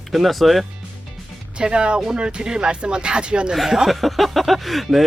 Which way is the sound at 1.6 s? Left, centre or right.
Right.